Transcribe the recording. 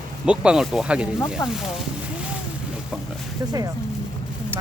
먹방을 또 하게 됐네요. 먹방도 먹방을. 드세요.